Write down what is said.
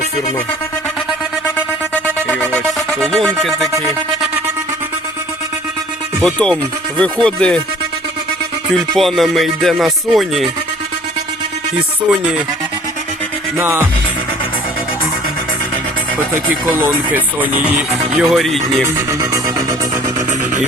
Фірма. І ось колонки такі. Потім виходить тюльпанами, йде на Соні. І Соні на отакі колонки Соні, його рідні. І